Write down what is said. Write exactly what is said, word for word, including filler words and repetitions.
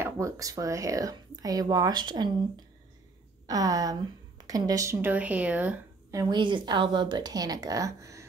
That works for her hair. I washed and um, conditioned her hair, and we use Alba Botanica.